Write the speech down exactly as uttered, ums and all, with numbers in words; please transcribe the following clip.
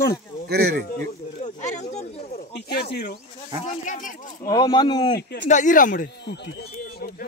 Kere re. Oh manu nda ira mure kuti.